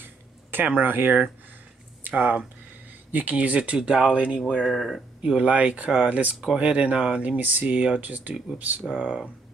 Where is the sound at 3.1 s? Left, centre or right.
Right.